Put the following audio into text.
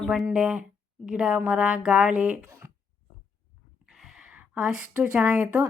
ಬಂಡೆ, ಗಿಡ ಮರ, ಗಾಳಿ ಅಷ್ಟು ಚೆನ್ನಾಗಿತ್ತು.